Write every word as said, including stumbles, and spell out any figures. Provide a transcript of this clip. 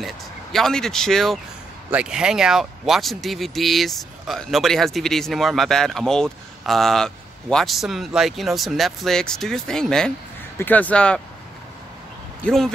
Y'all need to chill, like hang out, watch some D V Ds. Uh, nobody has D V Ds anymore, my bad, I'm old. Uh, watch some, like, you know, some Netflix. Do your thing, man. Because uh, you don't